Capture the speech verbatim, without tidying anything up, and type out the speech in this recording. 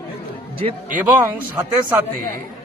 যে এবং সাথে সাথে।